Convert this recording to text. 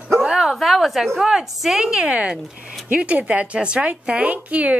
Well, that was a good singing. You did that just right. Thank you.